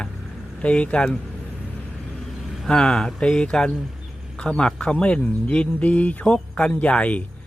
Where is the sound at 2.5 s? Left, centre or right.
Centre.